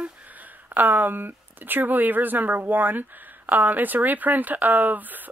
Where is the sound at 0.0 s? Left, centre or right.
Right.